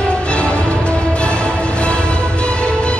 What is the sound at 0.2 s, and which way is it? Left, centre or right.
Music, left.